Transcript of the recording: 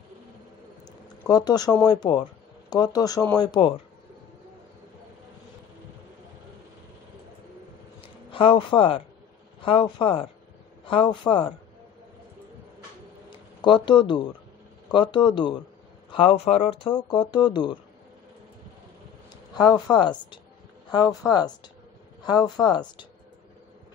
কত সময় পর? কত সময় পর? How far? How far? How far? কত দূর? কত দূর? How far অর্থ কত দূর। How fast? How fast? How fast?